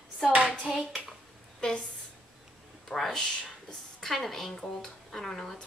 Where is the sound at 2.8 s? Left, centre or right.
Centre.